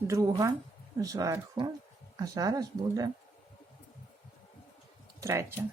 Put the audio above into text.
Друга зверху, а зараз буде третя.